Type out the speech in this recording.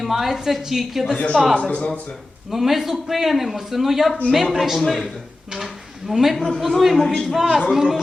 Займається тільки А я що, не диспаливом. сказав це? Ну ми зупинимося. Ну ми Що ви прийшли. пропонуєте? Ну ми пропонуємо від вас. Що ви Ну.